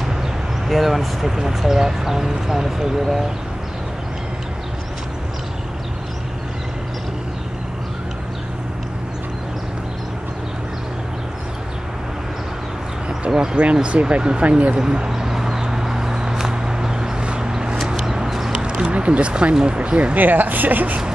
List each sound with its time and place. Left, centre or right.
0.7 s speech: centre
13.3 s speech: centre
13.8 s speech: right
14.8 s a sound: centre
18.5 s a sound: right
19.5 s speech: right
20.2 s speech: right